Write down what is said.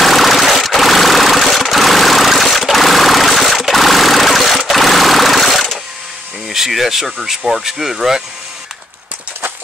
And you see that sucker sparks good, right?